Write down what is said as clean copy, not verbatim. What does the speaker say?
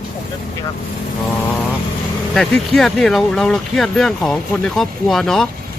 ผมจะครับ อ๋อ แต่ที่เครียดนี่เราเครียดเรื่องของคนในครอบครัวเนาะ